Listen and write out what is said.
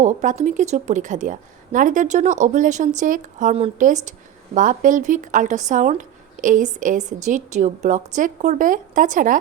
ও প্রাথমিক কিছু পরীক্ষা দেওয়া। নারীদের জন্য ovulation check, hormone test বা pelvic ultrasound, HSG tube block check করবে। তাছাড়া।